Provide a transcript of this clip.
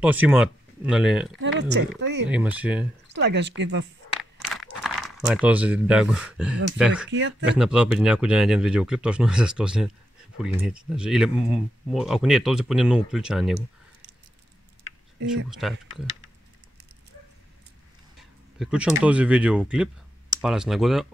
То си има, нали, Ръцета и има си. Слагаш ги в Ай, този бях направил преди няколко дена един видеоклип, точно с този, погледнете даже. Или, ако не е този, поне много прилича на него. Ще го оставя тук. Приключвам този видеоклип. Палец нагоре.